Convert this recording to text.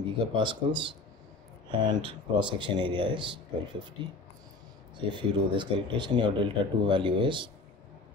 Gigapascals and cross section area is 1250. So if you do this calculation, your delta 2 value is